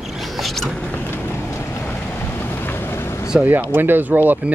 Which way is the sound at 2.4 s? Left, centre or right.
Left.